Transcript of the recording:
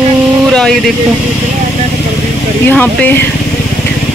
पूरा ये देखो यहाँ पे।